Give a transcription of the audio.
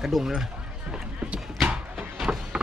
กระดุงเลย